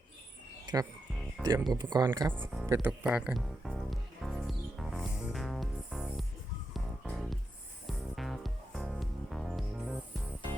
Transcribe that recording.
ครับ เตรียมอุปกรณ์ครับ ไปตกปลากัน